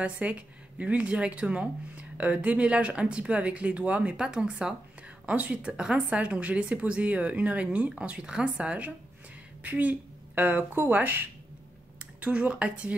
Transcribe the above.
À sec, l'huile directement, démêlage un petit peu avec les doigts, mais pas tant que ça. Ensuite, rinçage, donc j'ai laissé poser 1h30. Ensuite, rinçage. Puis, co-wash, toujours Activil.